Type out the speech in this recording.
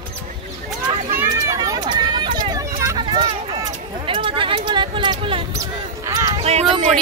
পুরো।